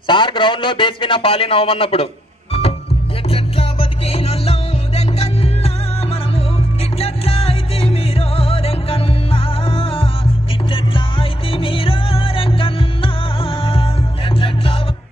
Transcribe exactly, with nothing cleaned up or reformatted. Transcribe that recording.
Sir ground లో base మీద ఫాలిన్ అవ్వమన్నప్పుడు. ఎట్లెట్లా బతికినొల్లం రెంకన్నా మనము, గిట్లెట్లా అయితే మీరో రెంకన్నా, గిట్లెట్లా అయితే మీరో రెంకన్నా. ఎట్లెట్లా.